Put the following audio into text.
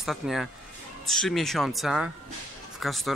Ostatnie 3 miesiące w Castore.